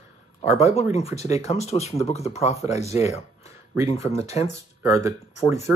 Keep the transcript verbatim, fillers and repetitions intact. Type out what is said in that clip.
Our Bible reading for today comes to us from the book of the prophet Isaiah, reading from the tenth or the forty-third.